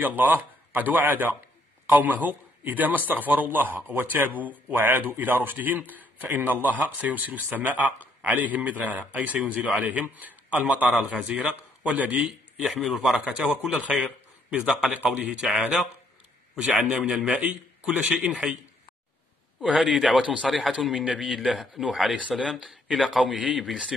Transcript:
الله قد وعد قومه إذا ما استغفروا الله وتابوا وعادوا إلى رشدهم فإن الله سيرسل السماء عليهم مدرارا، أي سينزل عليهم المطر الغزير والذي يحمل البركة وكل الخير، مصداقا لقوله تعالى: وجعلنا من الماء كل شيء حي. وهذه دعوة صريحة من نبي الله نوح عليه السلام إلى قومه.